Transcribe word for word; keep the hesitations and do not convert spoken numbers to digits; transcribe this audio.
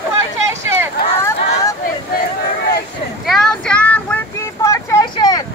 Deportation! Up, up with liberation! Down, down with deportation!